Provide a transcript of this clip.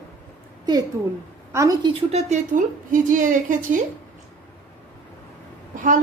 তেঁতুল। আমি কিছুটা তেঁতুল ভিজিয়ে রেখেছি। ভালো।